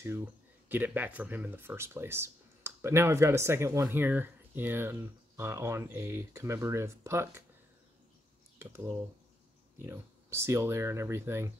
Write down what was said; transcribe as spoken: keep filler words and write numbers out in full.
To get it back from him in the first place. But now I've got a second one here in uh, on a commemorative puck. Got the little, you know, seal there and everything.